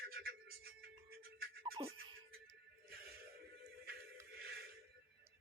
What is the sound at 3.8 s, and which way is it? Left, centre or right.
Music, right.